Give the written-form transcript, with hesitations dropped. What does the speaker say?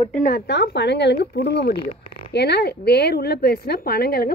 ஒட்டுனா தான் பனங்கிழங்கு பிடுங்க முடியும். ஏன்னா வேர் உள்ளே போயிடுச்சுன்னா பனங்கிழங்கு.